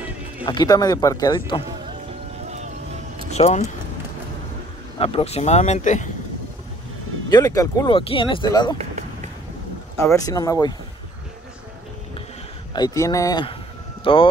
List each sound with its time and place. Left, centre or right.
0.5 s speech: centre
3.3 s speech: left
4.9 s speech: left
7.2 s speech: centre
10.0 s speech: centre
12.7 s speech: centre